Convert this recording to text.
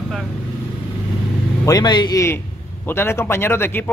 Oíme, y vos tenés compañeros de equipo.